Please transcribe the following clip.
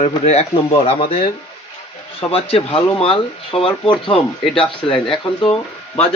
এক নম্বর, আমাদের সবার চেয়ে ভালো মাল, সবার প্রথম এই ডাব স্যালাইন। এখন তো বাজার।